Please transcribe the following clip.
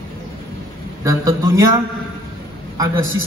Dan tentunya ada sistem.